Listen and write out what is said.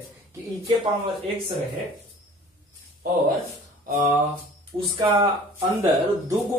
कि e के power x रहे और उसका अंदर दो।